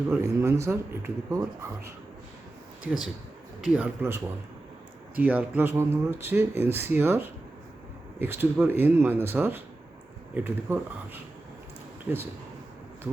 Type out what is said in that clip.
Power n minus r a to the power r, ঠিক আছে? T r plus one, T r plus one হচ্ছে nCr x to the power n minus r a to the power r, ঠিক আছে? তো।